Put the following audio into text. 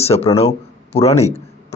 Pranab Puranik.